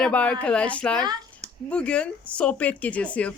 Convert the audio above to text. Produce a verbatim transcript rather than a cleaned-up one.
Merhaba arkadaşlar. Bugün sohbet gecesi yapıyoruz.